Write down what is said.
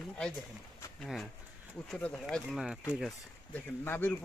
এই দেখেন। হ্যাঁ। উচ্চটা দেখেন, এই না, ঠিক আছে। দেখেন নাভির।